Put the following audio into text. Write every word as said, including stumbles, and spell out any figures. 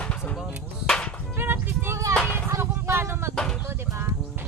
Sa babos. Pero at least na-experience mo kung paano magluto, di ba?